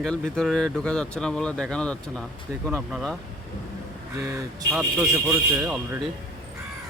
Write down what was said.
ভিতরে ঢোকা যাচ্ছে না বলে দেখানো যাচ্ছে না। দেখুন আপনারা যে ছাদ ধসে পড়েছে অলরেডি।